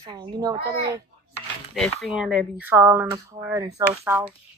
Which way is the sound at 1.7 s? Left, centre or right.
Centre.